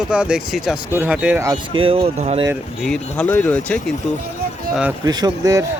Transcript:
দেখছি চাঁচকৈড় হাটের আজকেও ধানের ভিড় ভালোই রয়েছে, কিন্তু কৃষকদের